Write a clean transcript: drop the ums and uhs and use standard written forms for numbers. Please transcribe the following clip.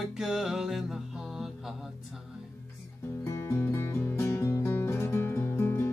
A girl in the hard, hard times.